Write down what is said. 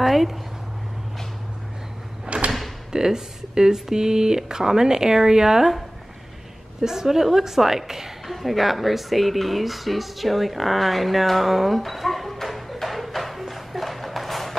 This is the common area. This is what it looks like. I got Mercedes, she's chilling. I know.